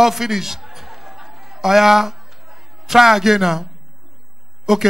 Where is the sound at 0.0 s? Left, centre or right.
Centre.